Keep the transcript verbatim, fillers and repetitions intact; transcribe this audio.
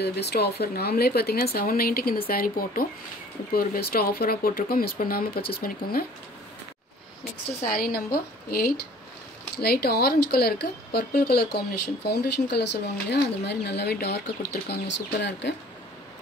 Best offer. நார்மலே பார்த்தீங்கன்னா seven நைன்ட்டிக்கு இந்த சாரீ போட்டோம். இப்போ ஒரு பெஸ்ட் ஆஃபராக போட்டிருக்கோம். மிஸ் பண்ணாமல் பர்ச்சேஸ் பண்ணிக்கோங்க. Next saree number eight, light orange கலருக்கு purple colour combination, foundation colour சொல்லுவாங்க இல்லையா, அந்த மாதிரி நல்லாவே டார்க்காக கொடுத்துருக்காங்க. சூப்பராக இருக்குது.